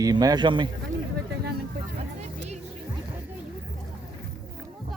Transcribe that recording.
Її межами. Давайте глянемо.